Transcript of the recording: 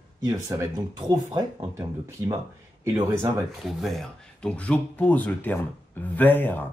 Ça va être donc trop frais en termes de climat et le raisin va être trop vert. Donc j'oppose le terme vert.